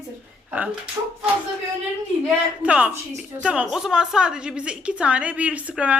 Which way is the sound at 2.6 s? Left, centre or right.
Centre.